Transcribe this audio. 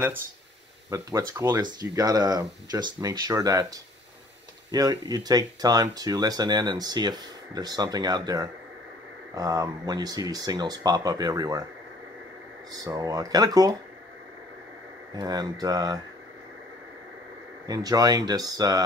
But what's cool is you gotta just make sure that you take time to listen in and see if there's something out there when you see these signals pop up everywhere. So kind of cool, and enjoying this.